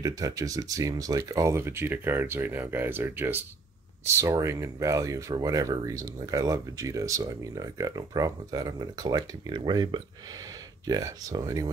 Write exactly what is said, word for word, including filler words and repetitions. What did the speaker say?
Touches, it seems like all the Vegeta cards right now, guys, are just soaring in value for whatever reason. Like, I love Vegeta, so I mean, I got no problem with that. I'm gonna collect him either way, but yeah, so anyway.